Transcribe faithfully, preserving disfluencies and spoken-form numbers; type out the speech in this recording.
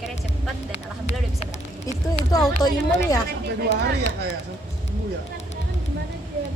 Akhirnya cepet dan alhamdulillah udah bisa beraktivitas. Itu itu autoimun ya? Sampai dua hari ya kayak sembuh ya.